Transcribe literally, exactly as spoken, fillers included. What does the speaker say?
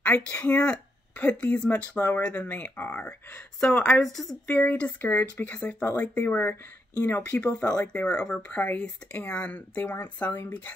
I can't put these much lower than they are. So I was just very discouraged because I felt like they were, you know, people felt like they were overpriced and they weren't selling because